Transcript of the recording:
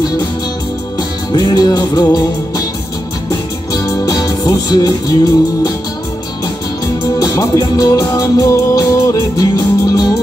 Me ne avrò forse più, ma piango l'amore di uno.